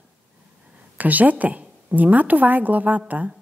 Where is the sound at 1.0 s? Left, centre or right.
Right.